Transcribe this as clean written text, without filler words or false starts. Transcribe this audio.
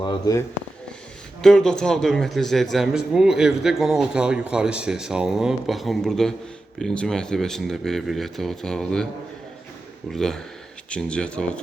4 otaqdır, hörmətli izləyicilərimiz. Bu evdə qonaq otağı yuxarı hissəyə salınıb. Baxın, burada birinci mərtəbəsində belə bir yataq otağıdır. Burada ikinci yataq otağı.